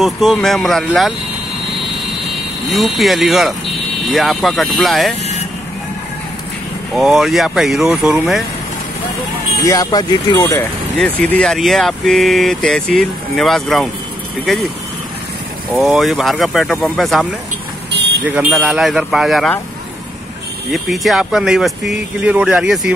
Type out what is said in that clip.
दोस्तों, मैं मुरारीलाल, यूपी अलीगढ़। ये आपका कटपुला है और ये आपका हीरो शोरूम है। ये आपका जीटी रोड है, ये सीधी जा रही है आपकी तहसील निवास ग्राउंड, ठीक है जी। और ये बाहर का पेट्रोल पंप है सामने, ये गंदा नाला इधर पाया जा रहा है। ये पीछे आपका नई बस्ती के लिए रोड जा रही है।